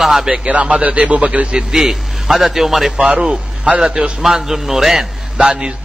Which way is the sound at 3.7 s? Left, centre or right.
Right.